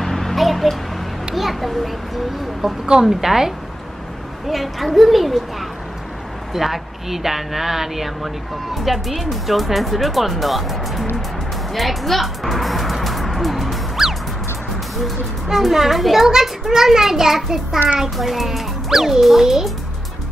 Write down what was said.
あ、やっぱりリアと同じ。ポップコーンみたい？なんかグミみたい。ラッキーだな、アリアモリコも。じゃあビーンズ挑戦する？今度は。じゃあ行くぞ。ママ、動画作らないで当てたい、これ。いい？